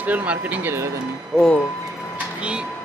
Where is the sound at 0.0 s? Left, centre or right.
Right.